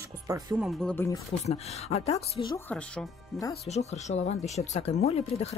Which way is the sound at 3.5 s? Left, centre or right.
Left.